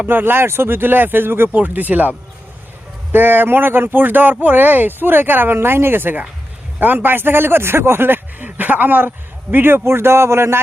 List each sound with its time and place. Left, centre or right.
0.1 s speech: right
1.5 s speech: right